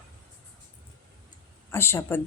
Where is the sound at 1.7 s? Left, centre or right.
Centre.